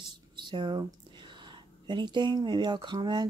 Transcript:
So if anything, maybe I'll comment.